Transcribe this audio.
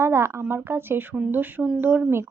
তারা আমার কাছে সুন্দর সুন্দর।